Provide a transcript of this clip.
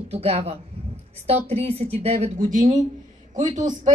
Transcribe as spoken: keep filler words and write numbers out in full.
Тогава. сто тридесет и девет години, които успешно